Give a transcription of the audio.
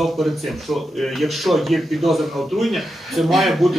Перед цим, що якщо є підозра на отруєння, це має бути.